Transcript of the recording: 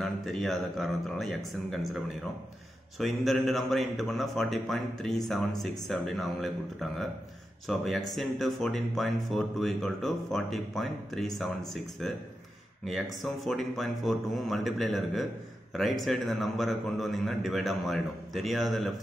என்னன்னு தெரியாத காரணத்தினால எக்ஸ்ன்னு கன்சிடர் பண்ணிக்கிறோம். ஸோ இந்த ரெண்டு நம்பரை இன்ட்டு பண்ணால் 40.376 அப்படின்னு அவங்களே கொடுத்துட்டாங்க. ஸோ அப்போ x into 14.42 equal to 40.376. இங்கே எக்ஸும் 14.42வும் மல்டிப்ளேயில் இருக்குது. ரைட் சைடு இந்த நம்பரை கொண்டு வந்தீங்கன்னா டிவைடாக மாறிடும். தெரியாத லெஃப்ட்.